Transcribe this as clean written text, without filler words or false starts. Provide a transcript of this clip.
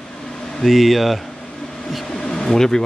The whatever you